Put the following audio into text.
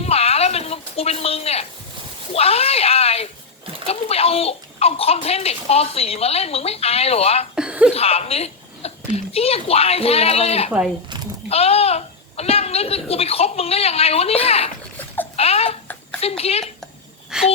หมาแล้วเป็นกูเป็นมึงเนี่ย กูอายอายแล้วมึงไปเอาคอนเทนต์เด็กป.4 มาเล่นมึงไม่อายเหรอวะกูถามดิ เฮียกูอายแทนเลยอะ ใคร เออมานั่งนึกกูไปคบมึงได้ยังไงวะเนี่ย อะสิ้นคิด กู